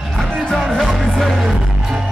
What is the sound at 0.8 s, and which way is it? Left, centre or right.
Music, centre.